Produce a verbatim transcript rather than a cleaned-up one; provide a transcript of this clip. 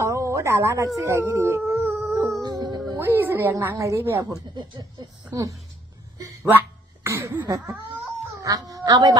โอ้ดารานักแสดงที่ดี โอ้ยแสดงหนังอะไรดิแม่พุ่น อืม วะ อ่ะเอาไป